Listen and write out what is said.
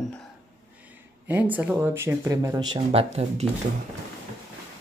And sa loob, syempre meron siyang bathtub dito.